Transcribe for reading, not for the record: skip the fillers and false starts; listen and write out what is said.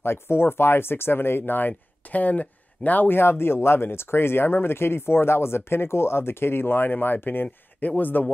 Like 4, 5, 6, 7, 8, 9, 10. Now we have the 11. It's crazy. I remember the KD4, that was the pinnacle of the KD line, in my opinion. It was the